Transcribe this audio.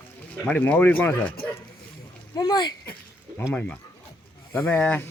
મારી મોવડી કોણ છે? મમાઈ. મમાઈમાં તમે.